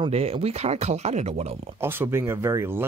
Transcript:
it, and we kind of collided or whatever. Also being a very